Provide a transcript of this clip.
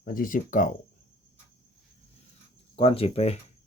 วันที่ 19 ก่อนสิไป